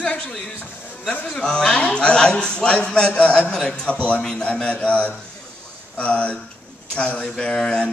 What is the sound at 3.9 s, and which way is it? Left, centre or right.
Speech, left.